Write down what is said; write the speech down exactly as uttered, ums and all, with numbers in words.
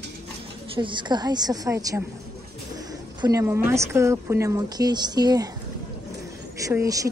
Și au zis că hai să facem. Punem o mască, punem o chestie și au ieșit.